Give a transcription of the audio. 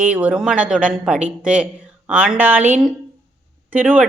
ஒரு மனதுடன் படித்து ஆண்டாளின் திருவடி.